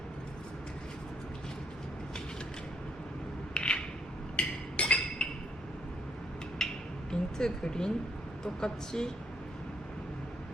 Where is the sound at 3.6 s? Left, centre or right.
Left.